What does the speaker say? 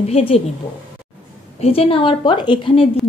ভেজে নিব। ভেজে নেওয়ার পর এখানে